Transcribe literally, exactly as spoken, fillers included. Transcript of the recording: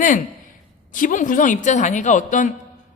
기본 구성 입자 단위가 어떤